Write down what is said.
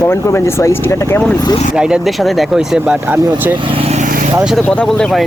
Comment করবেন যে swag স্টিকারটা কেমন হয়েছে। রাইডারদের সাথে দেখা হয়েছে, বাট আমি হচ্ছে তাদের সাথে কথা বলতে পারি।